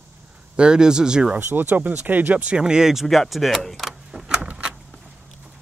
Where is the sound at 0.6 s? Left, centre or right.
Centre.